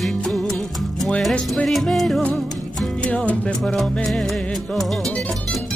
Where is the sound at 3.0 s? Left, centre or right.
Centre.